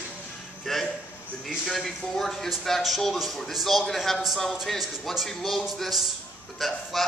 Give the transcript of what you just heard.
Okay? The knee's going to be forward, hips back, shoulders forward. This is all going to happen simultaneous because once he loads this with that flat